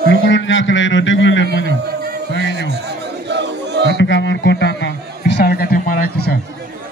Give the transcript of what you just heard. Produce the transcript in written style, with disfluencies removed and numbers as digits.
Lu mënul ñàkk lay doon, déglu leen ma ñëw, maa ngi ñëw. En tout cas man kontaan naa di salgati Marakisa.